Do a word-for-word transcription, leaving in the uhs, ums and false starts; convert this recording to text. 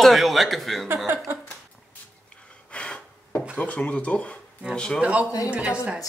Heel lekker vind, maar... Toch? Zo moet het toch? Ja, zo. De alcohol moet de rest uit.